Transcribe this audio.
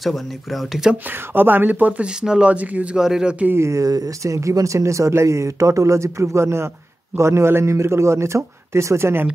भन्ने कुरा हो, ठिक छ। अब हामीले प्रपोजिसनल लजिक युज गरेर केही गिभन सेन्टेन्सहरूलाई टटोलोजी प्रुभ गर्नेवाला न्युमेरिकल गर्नेछौँ। त्यसपछि अनि हामी।